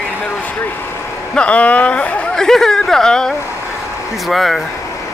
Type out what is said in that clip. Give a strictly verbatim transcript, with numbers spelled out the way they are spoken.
In the middle of the street. Nuh-uh. Nuh-uh. He's lying.